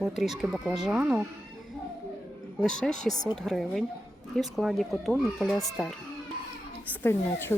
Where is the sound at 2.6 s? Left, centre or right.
Centre.